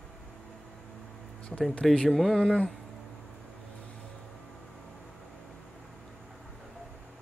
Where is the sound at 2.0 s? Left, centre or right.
Centre.